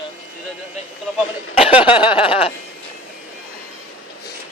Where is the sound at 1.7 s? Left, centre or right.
Centre.